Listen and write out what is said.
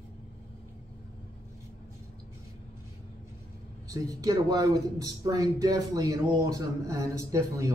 So you can get away with it in spring, definitely in autumn, and it's definitely